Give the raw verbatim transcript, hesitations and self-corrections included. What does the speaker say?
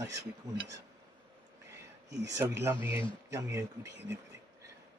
Nice sweet cornies. He's so yummy and yummy and goody and everything.